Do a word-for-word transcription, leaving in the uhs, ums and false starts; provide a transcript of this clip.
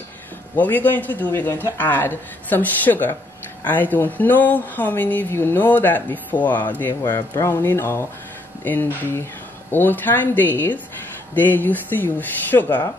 What we're going to do, we're going to add some sugar. I don't know how many of you know that before they were browning, or in the old time days, they used to use sugar.